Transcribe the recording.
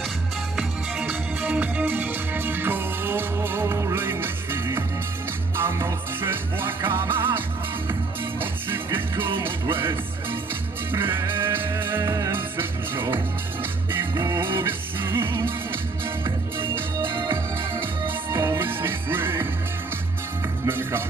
Kolejny świt, a noc przepłakana, oczy pieką od łez, ręce drżą i w głowie szum. Sto myśli złych nęka.